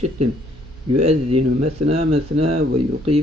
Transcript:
İşittim. Yüezzinu mesna mesna ve yuqim.